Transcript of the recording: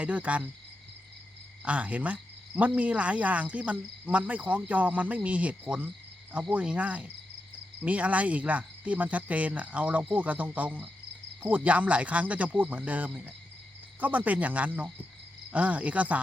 ด้วยกัน เห็นไหมมันมีหลายอย่างที่มันไม่คล้องจองมันไม่มีเหตุผล เอาพูดง่ายๆมีอะไรอีกล่ะ ที่มันชัดเจนอ่ะเอาเราพูดกันตรงๆพูดย้ำหลายครั้งก็จะพูดเหมือนเดิมนี่แหละ ก็มันเป็นอย่างนั้นเนาะ เอกสาร